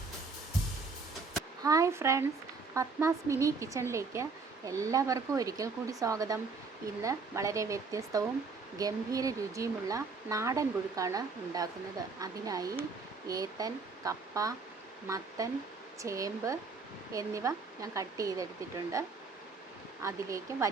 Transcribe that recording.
Hi friends, Padma's mini കിച്ചണിലേക്ക് എല്ലാവർക്കും ഒരിക്കൽ കൂടി സ്വാഗതം. ഇന്ന് വളരെ വ്യത്യസ്തവും ഗംഭീര രുചിയുമുള്ള നാടൻ പുഴുക്കാണ് ഉണ്ടാക്കുന്നത്. അതിനായി ഏത്തൻ, കപ്പ, മത്തൻ, ചേമ്പ് എന്നിവ ഞാൻ കട്ട് ചെയ്തെടുത്തിട്ടുണ്ട്. അതിലേക്ക്